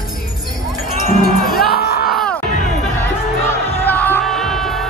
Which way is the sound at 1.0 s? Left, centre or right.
Left.